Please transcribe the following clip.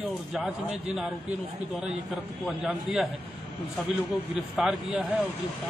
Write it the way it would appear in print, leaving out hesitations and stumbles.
और जांच में जिन आरोपियों ने उसके द्वारा ये कृत्य को अंजाम दिया है उन सभी लोगों को गिरफ्तार किया है और गिरफ्तार।